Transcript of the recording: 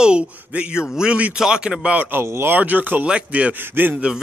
That you're really talking about a larger collective than the